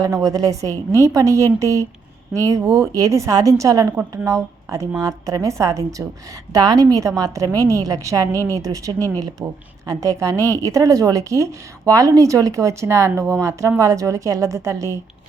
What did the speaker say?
వాళ్ళను వదిలేసేయి. నీ పని ఏంటి? నీవు ఏది సాధించాలనుకుంటున్నావు అది మాత్రమే సాధించు. దాని మీద మాత్రమే నీ లక్ష్యాన్ని, నీ దృష్టిని నిలుపు. అంతేకాని ఇతరుల జోలికి, వాళ్ళు నీ జోలికి వచ్చినా నువ్వు మాత్రం వాళ్ళ జోలికి వెళ్ళొద్దు తల్లి.